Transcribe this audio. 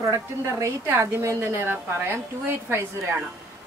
പ്രൊഡക്റ്റിന്റെ rate ആദ്യമേ തന്നെ പറയാം, 2850 ആണ്.